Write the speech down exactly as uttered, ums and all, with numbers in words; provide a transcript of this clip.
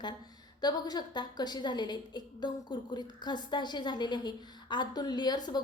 तर बघू शकता कशी झालेली आहेत, एकदम कुरकुरीत खस्ता अशी झालेली आहे. आतून लेयर्स बघू.